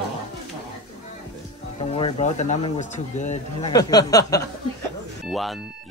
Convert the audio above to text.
Don't worry, bro. The numbing was too good. He's not gonna feel anything. One.